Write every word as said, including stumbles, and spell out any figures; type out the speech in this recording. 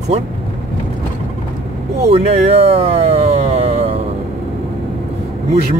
عفوا. وهنايا مجمع.